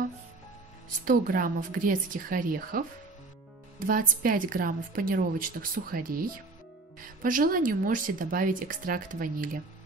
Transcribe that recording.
100 граммов грецких орехов, 25 граммов панировочных сухарей. По желанию можете добавить экстракт ванили.